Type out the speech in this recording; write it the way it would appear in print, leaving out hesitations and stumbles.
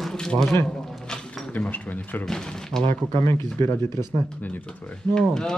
Vážne? Kde máš tvoje, niečo robíš? Ale ako kamienky zbierať je trestné? Není to tvoje. No.